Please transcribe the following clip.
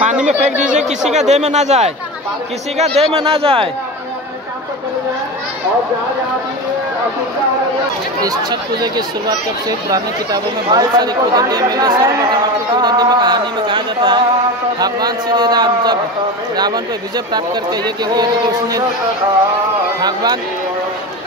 पानी में फेंक दीजिए, किसी का देह में ना जाए, किसी का देह में ना जाए। इस छठ पूजा की शुरुआत कब से? पुराने किताबों में बहुत सारी किंवदंतियाँ मिली। सर्वप्रथम आपको किंवदंती में कहानी में कहा जाता है, भगवान श्री राम जब रावण पर विजय प्राप्त करके यज्ञ किए थे तो उसने भगवान।